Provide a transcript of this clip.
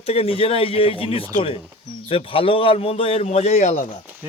থেকে নিজেরা এই জিনিস করে সে ভালো আর মন্দ এর মজাই আলাদা।